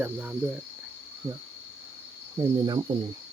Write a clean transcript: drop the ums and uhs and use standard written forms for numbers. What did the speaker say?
อาบน้ำด้วย เนี่ย ไม่มีน้ำอุ่น